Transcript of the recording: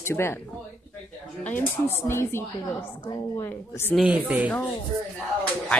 Too bad. I am too sneezy for this. Go away. Sneezy. No.